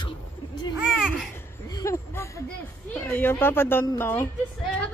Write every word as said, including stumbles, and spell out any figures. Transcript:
Papa, this. Your papa don't know. This uh,